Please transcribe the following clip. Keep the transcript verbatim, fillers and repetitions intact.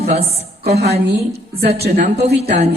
Was, kochani, zaczynam powitanie.